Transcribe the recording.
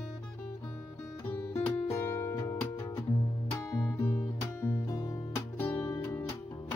(no speech)